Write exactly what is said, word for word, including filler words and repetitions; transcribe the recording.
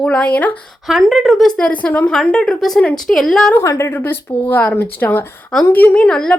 போகலாம். ஏன்னா hundred rupees தரிசனம், ஹண்ட்ரட் ருபீஸ்ன்னு நினச்சிட்டு எல்லாரும் ஹண்ட்ரட் ருபீஸ் போக ஆரம்பிச்சிட்டாங்க. அங்கேயுமே நல்ல.